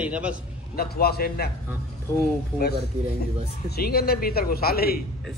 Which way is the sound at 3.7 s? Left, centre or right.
Left.